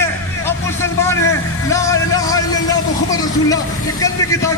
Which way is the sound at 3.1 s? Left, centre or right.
Centre.